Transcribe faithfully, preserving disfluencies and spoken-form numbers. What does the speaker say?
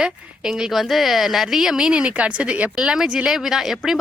எங்களுக்கு வந்து நிறைய மீன் இன்னைக்கு கிடச்சது. எல்லாமே ஜிலேபி தான். எப்படியும்.